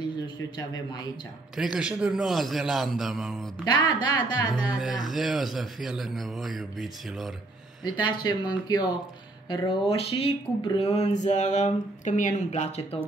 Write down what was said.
Nici nu știu ce avem aici. Cred că și din Noua Zeelandă am avut. Da. Dumnezeu să fie lângă voi, iubiților. Uitați ce mânc eu. Roșii cu brânză, că mie nu-mi place tot.